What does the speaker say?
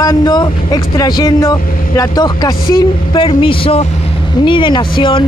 Extrayendo la tosca sin permiso ni de nación.